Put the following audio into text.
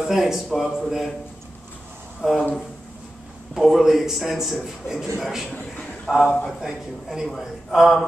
Thanks, Bob, for that overly extensive introduction. But thank you anyway.